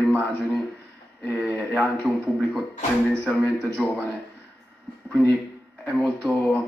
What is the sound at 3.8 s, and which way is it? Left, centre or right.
Speech, centre.